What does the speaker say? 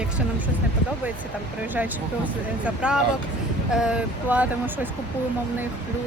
Якщо нам щось не подобається, там проїжджаючи повз заправок, платимо щось, купуємо в них плюс.